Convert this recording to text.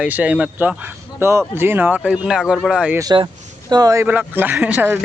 আহিছে এইমাত্ৰ। তো যি নহওক, এইপিনে আগৰ পৰা আহি আছে। তো এইবিলাক।